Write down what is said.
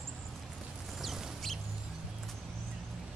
(no speech)